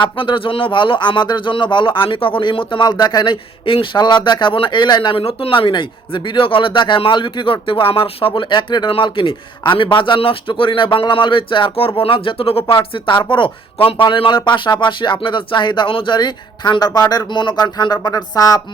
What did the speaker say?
আপনাদের জন্য ভালো, আমাদের জন্য ভালো। আমি কখন এই মুহূর্তে মাল দেখাই নাই, ইনশাল্লাহ দেখাবো না। এই লাইনে আমি নতুন নামি নাই যে ভিডিও কলে দেখায় মাল বিক্রি করতে হবে। আমার সব এক রেটের মাল কিনি, আমি বাজার নষ্ট করি না, বাংলা মাল বেচে আর করবো না, যতটুকু পারছি। তারপরও কোম্পানির মালের পাশাপাশি আপনাদের চাহিদা অনুযায়ী ঠান্ডার পাটের, মনে করেন ঠান্ডার পাটের সাপ।